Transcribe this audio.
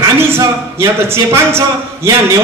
हामी छ, यहाँ त चेपाङ छ, यहाँ।